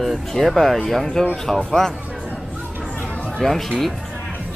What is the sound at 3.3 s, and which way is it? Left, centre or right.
Speech, centre.